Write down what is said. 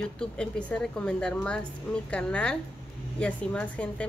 YouTube empiece a recomendar más mi canal y así más gente.